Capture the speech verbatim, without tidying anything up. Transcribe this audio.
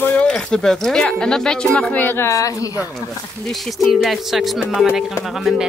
Wel jouw echte bed, hè? Ja, en dat bedje mag weer... Uh, ja. Lucius die blijft straks met mama lekker warm in bed.